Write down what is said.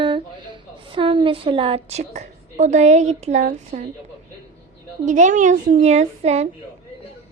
Sen mesela çık. Odaya git lan sen. Gidemiyorsun ya sen.